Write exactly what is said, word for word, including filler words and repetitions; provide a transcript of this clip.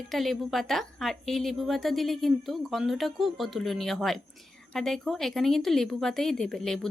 একটা লেবু পাতা, আর এই লেবু পাতা দিলে কিন্তু গন্ধটা খুব অতুলনীয় হয়। আর দেখো এখানে কিন্তু লেবু পাতাই দেবে, লেবু।